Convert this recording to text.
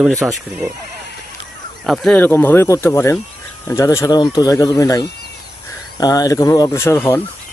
জমি চাষ করব। আপনি এরকমভাবেই করতে পারেন, যাদের সাধারণত জায়গা জমি নাই, এরকম অগ্রসর হন।